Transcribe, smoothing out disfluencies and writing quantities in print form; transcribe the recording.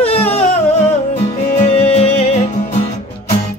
के।